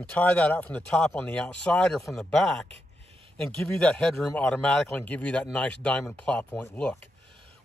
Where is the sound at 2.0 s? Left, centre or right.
Centre; by 6.6 s left.